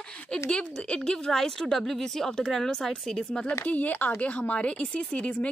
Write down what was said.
It give rise to WBC of the granulocyte series, मतलब कि ये आगे हमारे इसी सीरीज में।